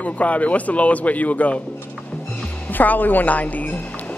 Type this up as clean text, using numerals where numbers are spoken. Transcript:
Requirement. What's the lowest weight you would go? Probably 190.